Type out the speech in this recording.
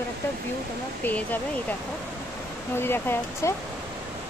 একটা ভিউ তোমরা পেয়ে যাবে। এই দেখো নদী দেখা যাচ্ছে।